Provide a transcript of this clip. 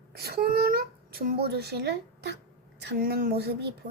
손으로 줌보조시를 딱 잡는 모습이.